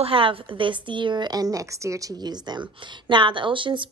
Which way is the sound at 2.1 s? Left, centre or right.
Right.